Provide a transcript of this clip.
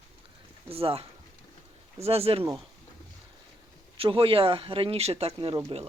За зерно. Чого я раніше так не робила.